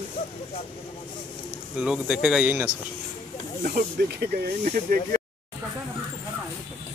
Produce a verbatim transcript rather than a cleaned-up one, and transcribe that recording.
लोग देखेगा यही ना सर। लोग देखेगा यही नहीं, देखिए।